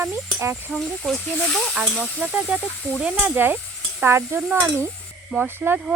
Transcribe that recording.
আমি একসঙ্গে কষিয়ে নেব। আর মশলাটা যাতে পুড়ে না যায় তার জন্য আমি মশলা ধোয়া।